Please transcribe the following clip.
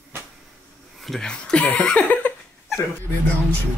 Baby, don't you?